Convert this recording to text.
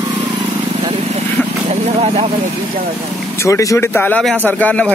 धन्यवाद आपने। छोटे छोटे तालाब यहाँ सरकार ने।